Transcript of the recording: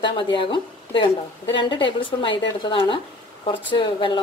മതിയാകും. ഇത് കണ്ടോ, ഇത് 2 ടേബിൾ സ്പൂൺ മൈദ എടുത്തതാണ്. കുറച്ച് വെള്ളം.